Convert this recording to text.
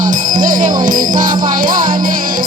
देव एका पायाने.